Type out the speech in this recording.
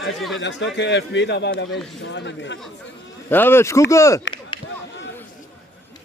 Also wenn das doch kein Elfmeter war, da wäre ich gar nicht mehr. Ja, willst du gucken?